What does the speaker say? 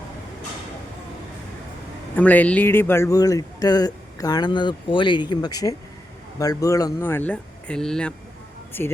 നമ്മൾ LED ബൾബുകൾ ഇട്ട് കാണുന്നത് പോലെ ഇരിക്കും, പക്ഷേ ബൾബുകളൊന്നുമല്ല, എല്ലാം.